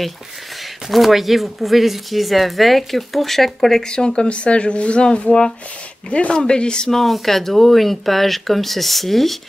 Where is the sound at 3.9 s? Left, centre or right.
Left.